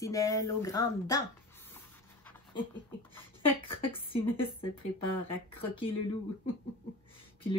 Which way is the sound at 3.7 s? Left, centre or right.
Centre.